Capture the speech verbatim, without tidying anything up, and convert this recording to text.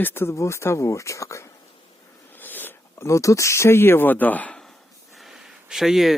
Ось тут був ставочок. Ну, тут ще є вода. Ще є.